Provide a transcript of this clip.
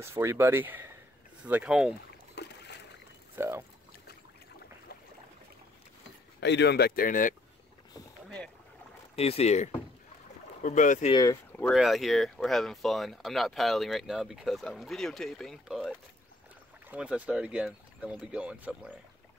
This for you, buddy. This is like home. So, how you doing back there, Nick? I'm here. He's here. We're both here. We're out here. We're having fun. I'm not paddling right now because I'm videotaping, but once I start again, then we'll be going somewhere.